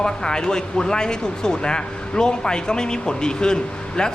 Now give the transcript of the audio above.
พักท้ายด้วยควรไล่ให้ถูกสูตรนะฮะโล่งไปก็ไม่มีผลดีขึ้นและ